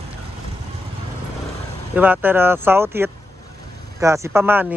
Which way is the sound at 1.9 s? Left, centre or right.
Centre.